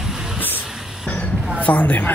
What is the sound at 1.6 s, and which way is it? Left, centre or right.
Speech, left.